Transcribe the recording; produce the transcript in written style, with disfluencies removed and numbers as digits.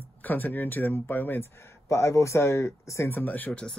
Content you're into, then by all means. But I've also seen some that are shorter, so.